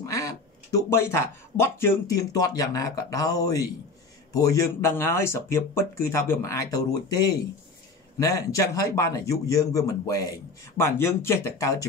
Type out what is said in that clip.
អាត ទោះបីថាបត់ជើងទៀងទាត់យ៉ាងណាក៏ដោយ ព្រោះយើងដឹងហើយសភាពពិតគឺថាវាមិនអាចទៅរួចទេណា។ អញ្ចឹងហើយបានអាយុយើងវាមិនវែង បានយើងចេះតែកើត។